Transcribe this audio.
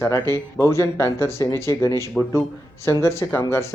सराटे, बहुजन panther सेनेचे गणेश बोड्डू, संघर्ष कामगार.